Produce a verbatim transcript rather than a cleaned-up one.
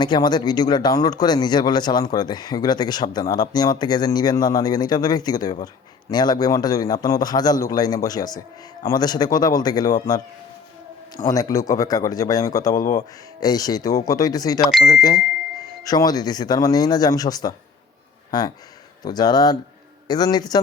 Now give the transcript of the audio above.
অনেকে আমাদের ভিডিওগুলো ডাউনলোড করে নিজের বলে চালান করে দেয়, এগুলো থেকে সাবধান। আর আপনি আমার থেকে এজেন্ট নেবেন না না নেবেন, এটা আপনার ব্যক্তিগত ব্যাপার, নেওয়া লাগবে এমনটা জরুরি না। আপনার মতো হাজার লোক লাইনে বসে আছে, আমাদের সাথে কথা বলতে গেলেও আপনার অনেক লোক অপেক্ষা করে যে ভাই আমি কথা বলবো এই সেই। তো কত হইতেছে এটা আপনাদেরকে সময় দিতেছি, তার মানে এই না যে আমি সস্তা। হ্যাঁ, তো যারা এজেন্ট নিতে চান।